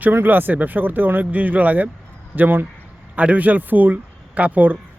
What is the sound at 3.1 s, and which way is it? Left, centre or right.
Speech, right.